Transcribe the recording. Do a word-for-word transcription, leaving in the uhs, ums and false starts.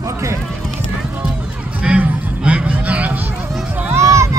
Okay. Save wave اثنا عشر.